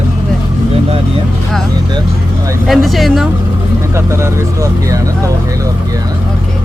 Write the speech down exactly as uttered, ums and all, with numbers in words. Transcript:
ഇതെന്റെ അനിയൻ, അനിയന്റെ wife. എന്ത് ചെയ്യുന്നു? ഞാൻ ഖത്തർ എയർവേസിൽ വർക്ക് ചെയ്യാണ്, ദോഹയിൽ വർക്ക് ചെയ്യാണ്. ഓക്കെ.